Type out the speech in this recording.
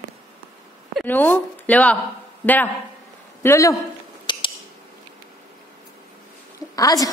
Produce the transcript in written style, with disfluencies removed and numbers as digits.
No ले आओ, इधर आओ, लो लो आज।